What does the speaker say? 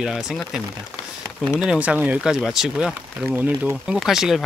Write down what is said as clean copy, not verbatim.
생각됩니다. 그럼 오늘의 영상은 여기까지 마치고요. 여러분 오늘도 행복하시길.